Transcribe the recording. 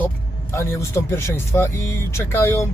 A nie ustąp pierwszeństwa i czekają.